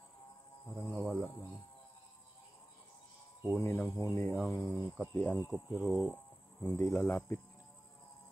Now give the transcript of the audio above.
Parang nawala lang. Huni ng huni ang katian ko pero hindi lalapit.